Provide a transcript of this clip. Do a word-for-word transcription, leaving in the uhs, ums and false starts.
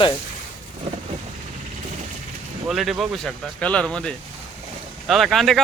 Quality बघू शकता colour मध्ये. दादा, कांदे का?